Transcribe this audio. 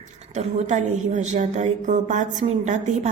तर होत आली ही भाजी आता एक 5 मिनिटात ही.